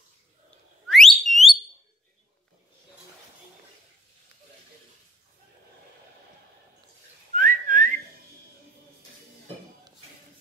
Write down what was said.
(no speech)